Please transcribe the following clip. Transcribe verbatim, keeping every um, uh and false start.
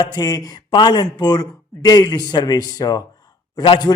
થી Palanpur daily service. Rajula.